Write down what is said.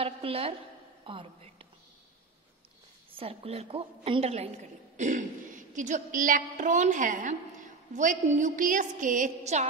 Circular orbit, circular को underline करना कि जो इलेक्ट्रॉन है वो एक न्यूक्लियस के चार।